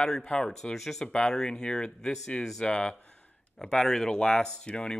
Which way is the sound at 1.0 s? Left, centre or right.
Left.